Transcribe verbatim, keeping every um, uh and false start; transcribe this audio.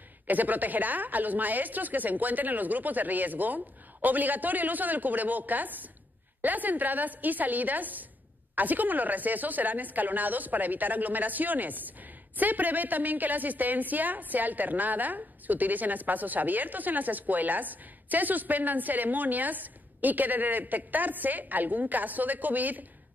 Que se protegerá a los maestros que se encuentren en los grupos de riesgo, obligatorio el uso del cubrebocas, las entradas y salidas, así como los recesos serán escalonados para evitar aglomeraciones. Se prevé también que la asistencia sea alternada, se utilicen espacios abiertos en las escuelas, se suspendan ceremonias y que de detectarse algún caso de COVID,